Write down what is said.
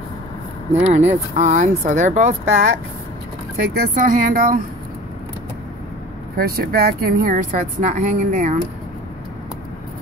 There, and it's on. So they're both back. Take this little handle, push it back in here so it's not hanging down.